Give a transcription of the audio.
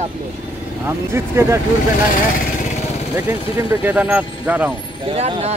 आप लोग? हम 6 केदार टूर पे नहीं है, लेकिन सिक्किम टू केदारनाथ जा रहा हूँ। केदारनाथ।